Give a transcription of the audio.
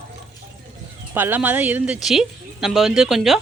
பள்ளமாக தான் இருந்துச்சு. நம்ம வந்து கொஞ்சம்.